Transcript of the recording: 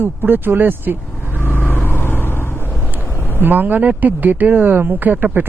উপরে চলে এসেছি। মাঙ্গানের ঠিক গেটের মুখে একটা পেট্রোল।